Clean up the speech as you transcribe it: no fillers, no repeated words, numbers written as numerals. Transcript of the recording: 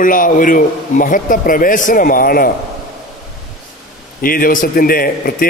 ഒരു മഹത്വ പ്രവേശനമാണ് ഈ ദിവസത്തിന്റെ പ്രത്യേക.